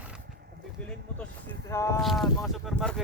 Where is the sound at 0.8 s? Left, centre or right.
Centre.